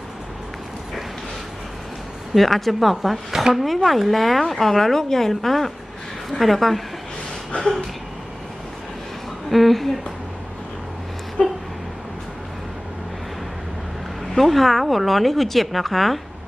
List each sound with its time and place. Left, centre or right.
2.3 s speech: centre
2.9 s a woman's voice: centre
7.5 s a sound: left
9.5 s speech: centre
11.4 s vehicle: left
14.3 s speech: centre